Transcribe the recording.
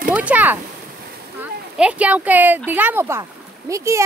Mucha. Es que aunque, digamos, pa, Miki.